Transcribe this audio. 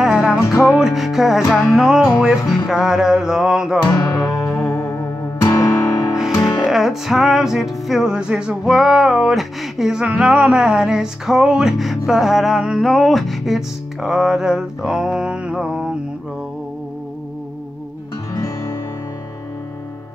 I'm cold, 'cause I know we've got a long, long road. At times it feels this world is numb and it's cold, but I know it's got a long, long road.